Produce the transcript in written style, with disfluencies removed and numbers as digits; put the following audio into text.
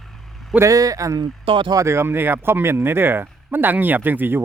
ผู้ใดอันต่อท่อเดิมนี่ครับคอมเมนต์ในเด้อมันดังเงียบจังซี่อยู่